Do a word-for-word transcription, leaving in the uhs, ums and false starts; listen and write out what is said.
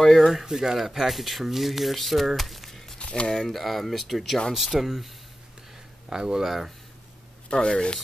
We got a package from you here, sir, and uh, Mister Johnston. I will, uh, oh, there it is.